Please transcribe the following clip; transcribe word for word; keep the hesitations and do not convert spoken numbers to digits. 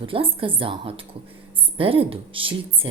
Будь ласка, загадку. Спереду шильце.